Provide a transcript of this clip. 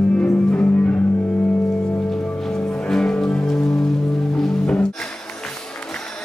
(no speech)